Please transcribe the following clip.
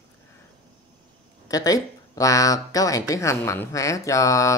Cái tiếp là các bạn tiến hành mạnh hóa cho.